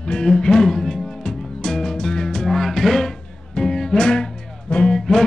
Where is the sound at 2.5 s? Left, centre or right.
Centre.